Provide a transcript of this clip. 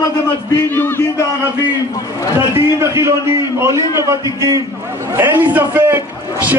הזה מצביעים יהודים וערבים, דתיים וחילונים, עולים וותיקים. אין לי ספק.